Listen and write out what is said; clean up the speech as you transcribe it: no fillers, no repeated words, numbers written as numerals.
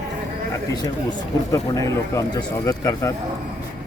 अतिशय उत्स्फूर्तपणे लोक आमचं स्वागत करतात.